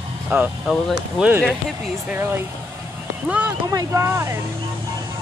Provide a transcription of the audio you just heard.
Oh, I was like, what is They're it? hippies. They're like, look, oh my God.